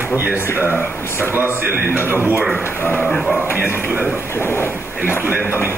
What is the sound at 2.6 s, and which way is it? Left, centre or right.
Speech, left.